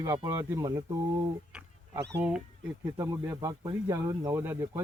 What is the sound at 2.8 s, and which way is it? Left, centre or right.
Speech, centre.